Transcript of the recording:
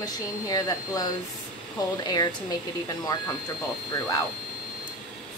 Machine here that blows cold air to make it even more comfortable throughout.